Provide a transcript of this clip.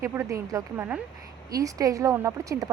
ఇప్పుడు దీంట్లోకి మనం ఈ స్టేజ్లో ఉన్నప్పుడు చింతపండు.